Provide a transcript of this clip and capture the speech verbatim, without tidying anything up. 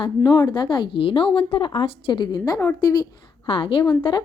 ನೋಡಿದಾಗ ಏನೋ ಒಂಥರ ಆಶ್ಚರ್ಯದಿಂದ ನೋಡ್ತೀವಿ, ಹಾಗೆ ಒಂಥರ.